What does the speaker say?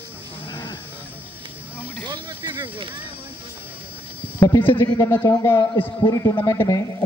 मैं फिर से जिक्र करना चाहूंगा इस पूरी टूर्नामेंट में।